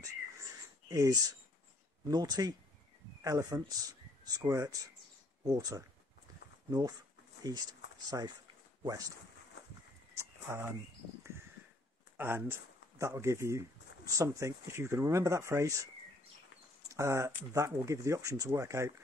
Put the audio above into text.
Is naughty elephants squirt water. North, east, south, west. And that will give you something, if you can remember that phrase, that will give you the option to work out.